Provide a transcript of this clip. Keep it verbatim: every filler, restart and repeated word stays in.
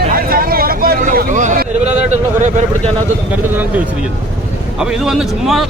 നിരപരാധിയായിട്ടുള്ള കുറേ പേരെ പിടിച്ച് അതിനകത്ത് കരുതൽ തടങ്കലിൽ വെച്ചിരിക്കുന്നു. അപ്പോൾ ഇത് വന്ന് ചുമ്മാ.